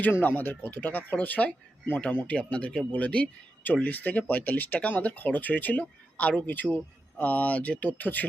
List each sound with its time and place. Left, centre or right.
0.0 s speech: left